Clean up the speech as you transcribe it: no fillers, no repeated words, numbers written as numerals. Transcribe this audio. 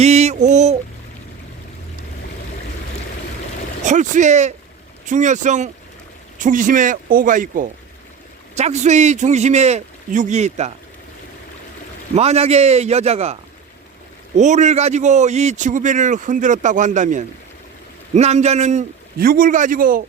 이 5 홀수의 중요성 중심에 5가 있고 짝수의 중심에 6이 있다. 만약에 여자가 5를 가지고 이 지구별을 흔들었다고 한다면 남자는 6을 가지고.